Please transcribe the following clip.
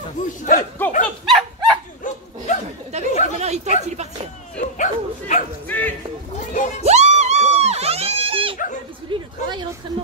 Allez, go, go. T'as vu, maintenant il tente, il est parti. Parce que lui, le travail et l'entraînement.